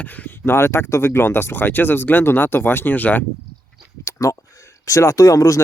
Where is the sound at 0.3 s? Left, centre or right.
Left.